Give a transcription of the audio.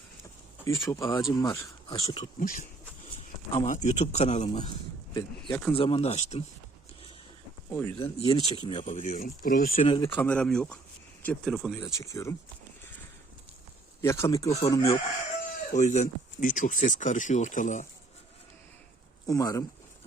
Birçok ağacım var aşı tutmuş. Ama YouTube kanalımı ben yakın zamanda açtım. O yüzden yeni çekim yapabiliyorum. Profesyonel bir kameram yok. Cep telefonuyla çekiyorum. Yaka mikrofonum yok. O yüzden birçok ses karışıyor ortalığa. Umarım.